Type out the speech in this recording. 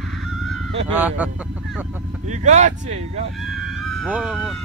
I gaće, i gaće. Vo, vo.